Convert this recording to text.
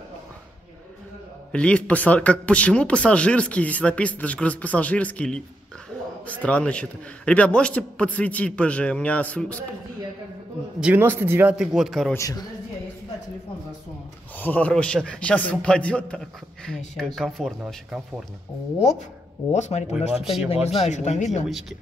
Лифт как почему пассажирский? Здесь написано, даже пассажирский лифт. Странно что-то. Ребят, можете подсветить ПЖ? У меня 99-й год, короче. Подожди, а я сюда телефон засуну. Хорош, сейчас упадет такой. Не, щас. Комфортно вообще, комфортно. Оп! О, смотри, там даже что-то видно, не знаю, что там видно. Девочки.